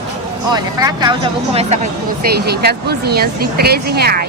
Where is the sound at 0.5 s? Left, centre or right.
Centre.